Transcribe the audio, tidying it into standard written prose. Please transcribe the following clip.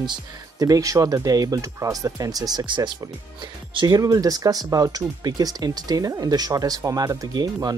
They make sure that they are able to cross the fences successfully. So here we will discuss about two biggest entertainer in the shortest format of the game.